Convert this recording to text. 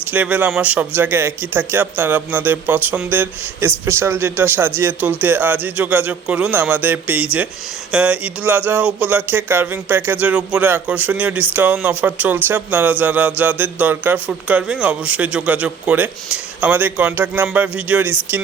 Level আমার সব জায়গায় একই থাকে। আপনারা আপনাদের পছন্দের স্পেশাল যেটা সাজিয়ে তুলতে আজই যোগাযোগ করুন আমাদের পেজে। ঈদুল আজহা উপলক্ষে কার্ভিং প্যাকেজের উপরে আকর্ষণীয় ডিসকাউন্ট অফার চলছে। আপনারা যাদের দরকার ফুড কার্ভিং অবশ্যই যোগাযোগ করে আমাদের কন্ট্যাক্ট নাম্বার ভিডিওর স্ক্রিনে।